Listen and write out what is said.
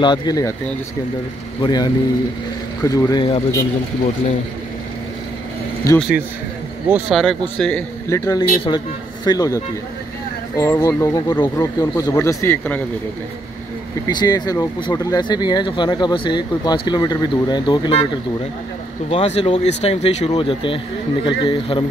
लाद के ले आते हैं, जिसके अंदर बिरयानी, खजूरें, आब ज़मज़म की बोतलें, जूसेस, वो सारा कुछ से लिटरली ये सड़क फिल हो जाती है और वो लोगों को रोक रोक के उनको ज़बरदस्ती एक तरह का दे रहे होते हैं कि पीछे ऐसे लोग, कुछ होटल ऐसे भी हैं जो खाना काबा से कोई 5 किलोमीटर भी दूर हैं, 2 किलोमीटर दूर हैं, तो वहाँ से लोग इस टाइम से ही शुरू हो जाते हैं निकल के हरम।